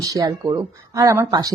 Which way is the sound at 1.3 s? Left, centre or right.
Right.